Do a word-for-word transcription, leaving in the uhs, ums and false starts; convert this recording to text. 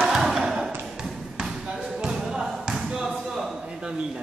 Ano ito, Milan?